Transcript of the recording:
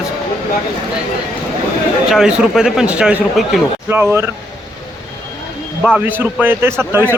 40 रुपये ते 45 रुपये किलो. फ्लॉवर 22 रुपये ते 27.